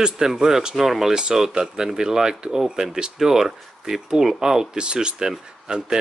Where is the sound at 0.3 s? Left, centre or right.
Centre.